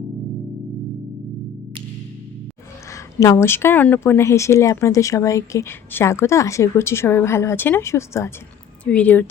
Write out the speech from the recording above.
নমস্কার, অন্নপূর্ণা হেসেলে আপনাদের সবাইকে স্বাগত। আশা করছি সবাই ভালো আছেন আর সুস্থ আছেন। ভিডিও।